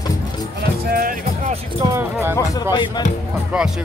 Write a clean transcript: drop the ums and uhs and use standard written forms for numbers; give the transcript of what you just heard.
Hello, sir. If I can ask you to go over across to the pavement. I'm crossing.